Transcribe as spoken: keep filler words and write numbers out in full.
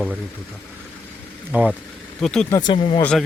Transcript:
Доларів тут. От. То тут на цьому можна.